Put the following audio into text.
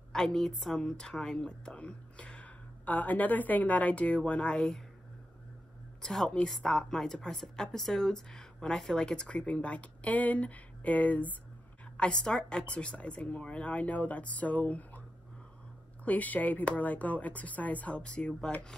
I need some time with them. Another thing that I do to help me stop my depressive episodes when I feel like it's creeping back in is I start exercising more. And I know that's so cliche. People are like, oh, exercise helps you. But